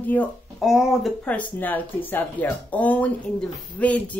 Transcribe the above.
All the personalities have their own individual.